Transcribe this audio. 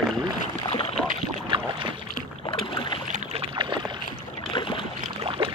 You?